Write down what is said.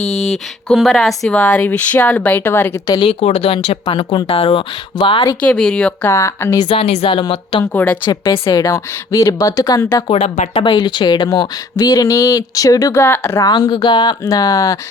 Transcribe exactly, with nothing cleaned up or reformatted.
ఈ కుంభరాశి వారి విషయాలు బయట వారికి తెలియకూడదు అని చెప్పి అనుకుంటారు, వారికే వీరి యొక్క నిజానిజాలు మొత్తం కూడా చెప్పేసేయడం, వీరి బతుకంతా కూడా బట్టబయలు చేయడము, వీరిని చెడుగా రాంగ్గా.